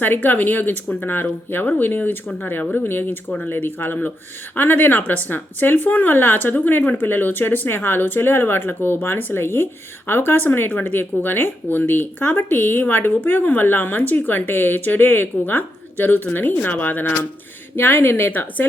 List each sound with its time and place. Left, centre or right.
0.0 s speech: left